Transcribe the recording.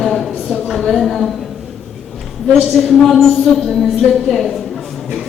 Соколина, вище хмар насуплений злети.